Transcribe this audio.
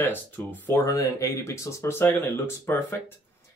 To 480 pixels per second, it looks perfect.